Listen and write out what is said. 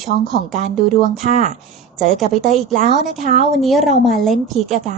ช่องของการดูดวงค่ะ เจอกับใบเตยอีกแล้วนะคะ วันนี้เรามาเล่น Pick a card.